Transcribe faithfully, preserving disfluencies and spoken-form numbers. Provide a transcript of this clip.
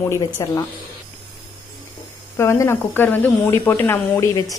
மூடி வச்சிடலாம். இப்போ வந்து நான் குக்கர் வந்து மூடி போட்டு நான் மூடி வச்சு.